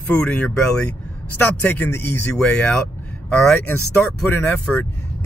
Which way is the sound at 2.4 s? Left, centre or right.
Centre.